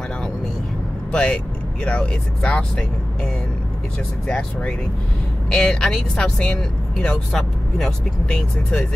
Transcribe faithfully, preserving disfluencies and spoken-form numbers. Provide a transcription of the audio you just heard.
On with me. But, you know, it's exhausting and it's just exasperating. And I need to stop saying, you know, stop, you know, speaking things into existence.